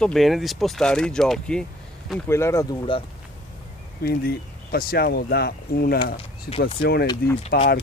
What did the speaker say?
Bene di spostare i giochi in quella radura, quindi passiamo da una situazione di parco.